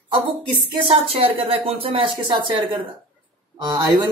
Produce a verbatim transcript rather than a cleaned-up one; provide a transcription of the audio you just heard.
अब वो किसके साथ शेयर कर रहा है, कौन से मैश के साथ शेयर कर रहा है, I one.